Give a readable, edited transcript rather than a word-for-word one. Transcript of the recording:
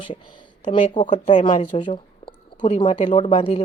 તમે એક વખત ટ્રાય મારી જોજો. પૂરી માટે લોટ બાંધી.